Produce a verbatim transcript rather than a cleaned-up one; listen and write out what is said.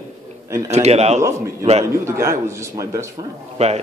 And, and I knew To get out. He loved me. You know, Right. I knew the guy was just my best friend. Right.